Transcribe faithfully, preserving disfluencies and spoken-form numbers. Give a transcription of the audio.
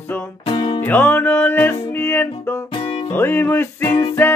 Yo no les miento, soy muy sincero.